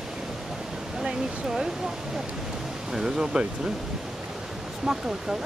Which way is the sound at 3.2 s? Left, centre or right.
Right.